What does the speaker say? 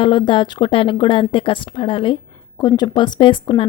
దాచుకోవటానికి కూడా అంతే కష్టపడాలి. కొంచెం పసుపు వేసుకున్నాను.